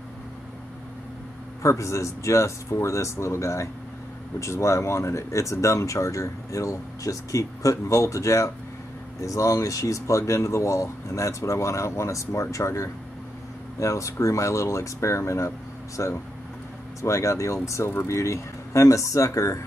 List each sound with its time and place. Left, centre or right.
1.6 s speech: left